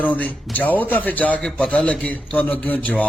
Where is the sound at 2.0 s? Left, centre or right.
Left.